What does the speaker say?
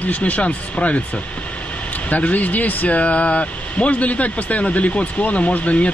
Лишний шанс справиться. Также и здесь можно летать постоянно далеко от склона, можно не.